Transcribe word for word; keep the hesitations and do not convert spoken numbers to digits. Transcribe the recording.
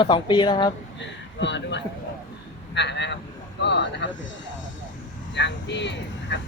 สองปีแล้วครับ รอด้วย อ่ะนะครับก็นะครับ อย่างที่นะครับ